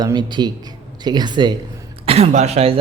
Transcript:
ঠিক আছে, বাসায়।